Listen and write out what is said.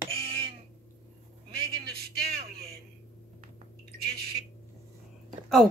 And Megan Thee Stallion just Oh,